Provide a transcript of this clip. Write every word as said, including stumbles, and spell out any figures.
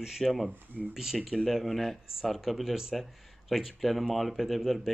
Düşüyor ama bir şekilde öne sarkabilirse rakiplerini mağlup edebilir.